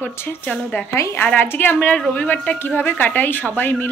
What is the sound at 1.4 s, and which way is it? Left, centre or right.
A woman's voice, left.